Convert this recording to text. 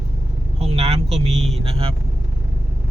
ห้องน้ำก็มีนะครับ